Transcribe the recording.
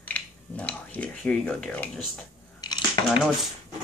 No, here you go, Daryl. Just, I know it's.